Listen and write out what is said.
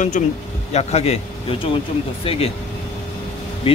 좀 약하게, 이쪽은 좀 더 세게.